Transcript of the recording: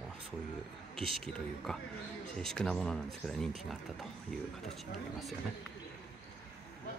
そういう儀式というか静粛なものなんですけど、人気があったという形になりますよね。